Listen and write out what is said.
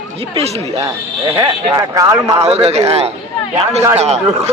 ఇప్పేసింది. ఇట్లా కాలు okay, okay. Dance ఆడిండు.